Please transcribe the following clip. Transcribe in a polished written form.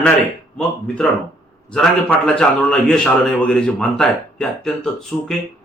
आहे. मग मित्रांनो, जरांगे पाटलाच्या आंदोलनाला यश आलं नाही वगैरे जे म्हणतायत हे अत्यंत चूक आहे.